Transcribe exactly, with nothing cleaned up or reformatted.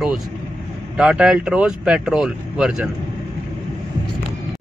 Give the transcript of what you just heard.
Tata Altroz petrol version.